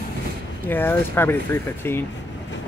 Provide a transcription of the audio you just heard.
Yeah, it was probably the 3:15.